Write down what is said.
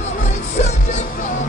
Searching for.